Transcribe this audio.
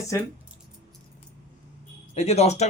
এসছেন। এই যে 10 টাকা।